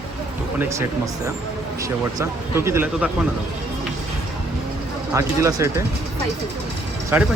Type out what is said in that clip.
तो पण एक सेट मस्त आहे हा. शेवटचा तो कितीला आहे? तो दाखवा ना जरा. हा कितीला सेट आहे? 550. 550.